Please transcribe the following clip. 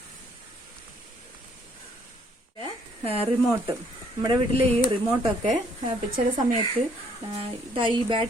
Remote, നമ്മുടെ വീട്ടിലെ ഈ റിമോട്ടൊക്കെ ചില സമയത്ത് ഈ ബാറ്ററി.